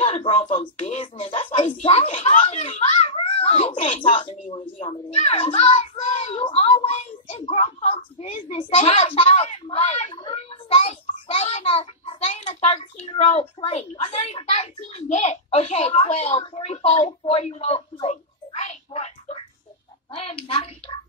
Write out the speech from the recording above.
Out of grown folks' business. That's why you can't talk to me. You can't talk to me when he on the damn phone. You always in grown folks' business. Stay in a child's place. Stay in a 13-year-old place. I'm not even 13 yet. Okay, 12, 3, 4, 4-year-old place. I ain't 4. I am not.